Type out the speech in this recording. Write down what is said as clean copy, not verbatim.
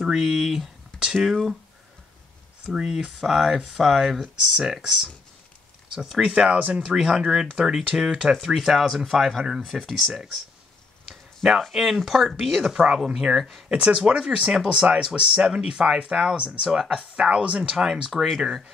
3, 2, 3, 5, 5, 6. So 3,332 to 3,556. Now, in part B of the problem here, it says, what if your sample size was 75,000? So 1,000 times greater